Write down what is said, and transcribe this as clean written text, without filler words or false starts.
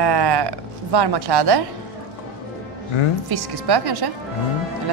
Varma kläder. Fiskespö kanske? Eller